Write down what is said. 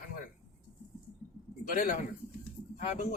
ตัวได้แล้วนะ พาเบิ่ง